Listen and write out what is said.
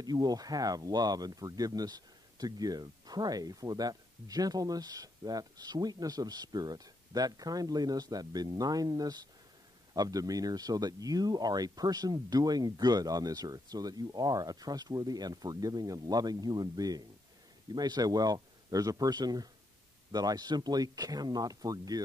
You will have love and forgiveness to give. Pray for that gentleness, that sweetness of spirit, that kindliness, that benignness of demeanor, so that you are a person doing good on this earth, so that you are a trustworthy and forgiving and loving human being. You may say, well, there's a person that I simply cannot forgive.